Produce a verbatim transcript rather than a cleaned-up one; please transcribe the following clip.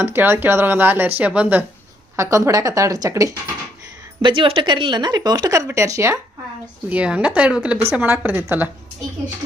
ಅಂತ ಕೇಳೋದು ಕೇಳೋದ್ರೊಳಗೆ ಅಲ್ಲಿ ಅರ್ಶಿಯ ಬಂದು ಹಾಕೊಂಡ್ ಹೊಡ್ಯಾಕತ್ತಾಳ್ರಿ ಚಕ್ಡಿ. ಬಜ್ಜಿ ಅಷ್ಟು ಕರಿಲಿಲ್ಲನ ರೀ? ಅಷ್ಟು ಕರ್ದ್ಬಿಟ್ಟೆ ಅರ್ಶಿಯ. ಹಂಗ ಇಡ್ಬೇಕಿಲ್ಲ, ಬಿಸಿ ಮಾಡಾಕ್ ಬರ್ತಿತ್ತಲ್ಲ. ಈಗ.